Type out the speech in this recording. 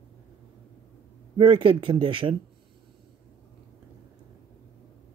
Very good condition.